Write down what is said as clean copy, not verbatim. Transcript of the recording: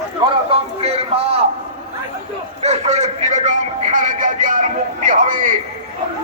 গণতন্ত্রের মা দেশনেত্রী বেগম খালেদা জিয়ার মুক্তি হবে।